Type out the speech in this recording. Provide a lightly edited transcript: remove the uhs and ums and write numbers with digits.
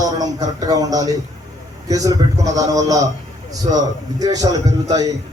వాతావరణం కరెక్ట్గా ఉండాలి. కేసులు పెట్టుకున్న దానివల్ల విద్వేషాలు పెరుగుతాయి.